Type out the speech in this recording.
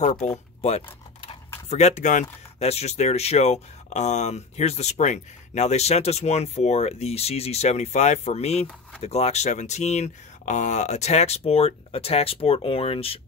Purple, but forget the gun. That's just there to show. Here's the spring. Now, they sent us one for the CZ75 for me, the Glock 17, Attack Sport Orange.